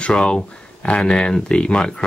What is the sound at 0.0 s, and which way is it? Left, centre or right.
Speech, centre.